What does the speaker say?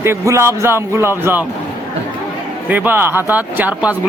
ते गुलाबजाम, गुलाबजाम. ते पहा, हातात चार पाच.